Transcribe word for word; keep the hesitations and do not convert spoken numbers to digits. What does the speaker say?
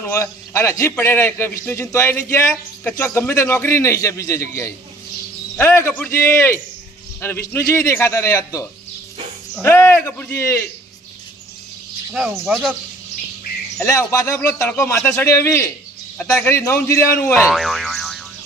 હોય અને હજી પડ્યા રહે કે વિષ્ણુજી તો નહીં ગયા કે ચોક ગમે તે નોકરી નહીં છે બીજી જગ્યાએ. એ કપૂરજી અને વિષ્ણુજી દેખાતા નહીં આજ તો. એ કપૂરજી, ઉભા તો. એટલે ઉભા થા, પેલો તડકો માથે ચડ્યો એવી અત્યારે ઘડી નવ ઊંઘી રહેવાનું હોય.